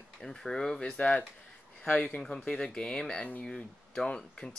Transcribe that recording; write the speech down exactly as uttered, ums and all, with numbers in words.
Improve is that how you can complete a game and you don't continue.